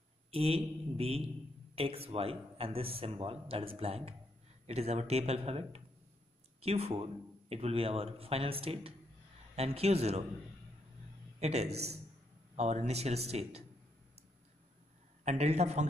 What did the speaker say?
A, B, X, Y, and this symbol that is blank, it is our tape alphabet. Q4, it will be our final state, and Q0, it is our initial state. And delta function.